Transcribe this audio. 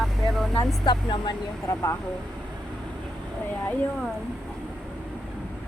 Pero non-stop naman yung trabaho. Kaya yun.